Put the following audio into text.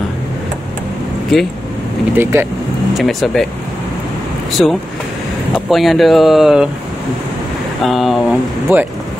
Okey, kita ikat macam biasa bag. So apa yang anda buat?